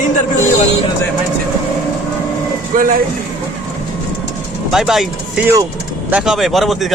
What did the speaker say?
Interview দিয়ে বাড়ি যায় মাইনছে। Bye bye, C U, দেখা হবে পরবর্তী।